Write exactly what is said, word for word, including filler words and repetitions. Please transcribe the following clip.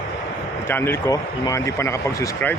Sa channel ko, yung mga hindi pa nakapag-subscribe.